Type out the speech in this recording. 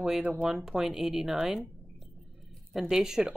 Away the 1.89, and they should